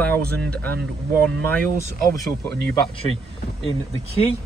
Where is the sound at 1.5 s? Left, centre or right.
Centre.